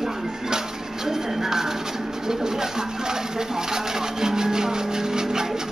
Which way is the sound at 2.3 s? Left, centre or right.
Right.